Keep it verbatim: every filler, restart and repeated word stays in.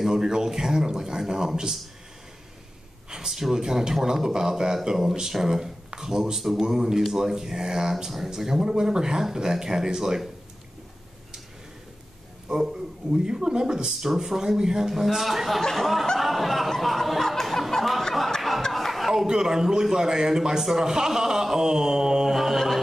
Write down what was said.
Know, your old cat. I'm like, I know. I'm just, I'm still really kind of torn up about that, though. I'm just trying to close the wound. He's like, yeah, I'm sorry. He's like, I wonder whatever happened to that cat. He's like, oh, will you remember the stir fry we had last time? Oh, good. I'm really glad I ended my set. Ha ha ha. Oh.